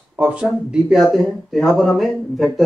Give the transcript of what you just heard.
Option D पे आते हैं। तो यहाँ पर हमें वेक्टर।